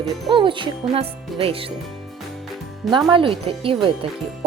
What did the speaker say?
Овочі у нас вийшли. Намалюйте і ви такі.